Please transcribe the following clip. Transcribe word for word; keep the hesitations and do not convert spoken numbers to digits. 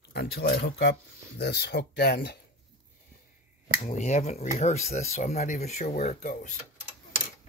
Until I hook up this hooked end. And we haven't rehearsed this, so I'm not even sure where it goes.